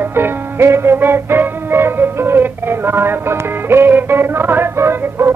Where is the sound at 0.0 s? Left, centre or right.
Right.